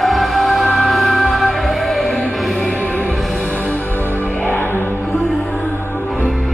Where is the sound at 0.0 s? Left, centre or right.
Centre.